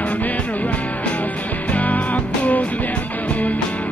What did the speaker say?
In her eyes, dark pools of yellow.